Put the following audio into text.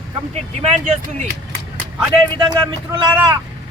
Committee demand చేస్తుంది. అదేవిధంగా మిత్రులారా,